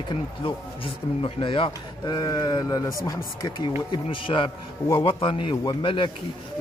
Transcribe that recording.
كنمثلوا جزء منه حنايا. السي محمد السكاكي هو ابن الشعب، هو وطني، هو ملكي.